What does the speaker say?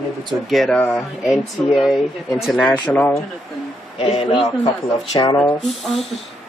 Able to get NTA International and a couple of channels.